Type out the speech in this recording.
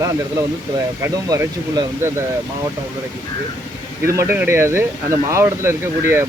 அந்த இடத்துல வந்து கடும் வறட்சிக்குள்ளே வந்து அந்த மாவட்டம் உள்ளடக்கியிருக்கு. இது மட்டும் கிடையாது, அந்த மாவட்டத்தில் இருக்கக்கூடிய